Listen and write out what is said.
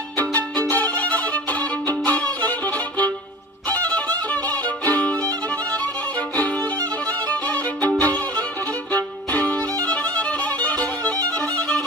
(no speech)